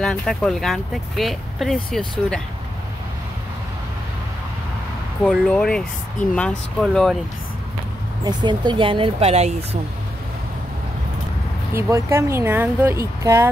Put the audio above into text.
Planta colgante, qué preciosura. Colores y más colores. Me siento ya en el paraíso. Y voy caminando y cada